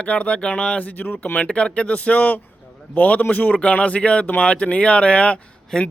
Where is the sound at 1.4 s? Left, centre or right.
Left.